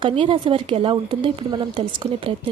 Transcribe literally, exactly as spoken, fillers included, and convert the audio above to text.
కన్యరాశి వారికి ఎలా ఉంటుందో ఇప్పుడు మనం తెలుసుకునే ప్రయత్నం.